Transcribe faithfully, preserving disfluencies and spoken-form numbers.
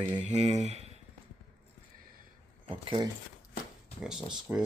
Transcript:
Your hand. Okay. Got some square.